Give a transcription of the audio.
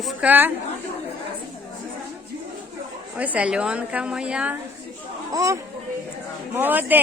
Ось Альонка моя. О, молодець.